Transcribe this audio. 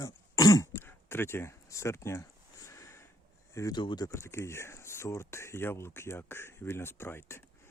3 серпня. Відео буде про такий сорт яблук, як Вільна Спрайт.